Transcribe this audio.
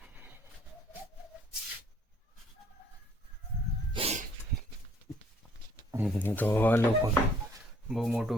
તો આ લોકો બહુ મોટું.